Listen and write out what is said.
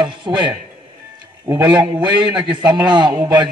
Swer, uba long uwei na ki samla uba.